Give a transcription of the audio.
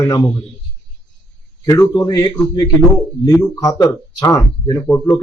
પરિણામો મળ્યા છે. ખેડૂતોને 1 રૂપિયે કિલો લીલું ખાતર છાણ, જેને પોટલો.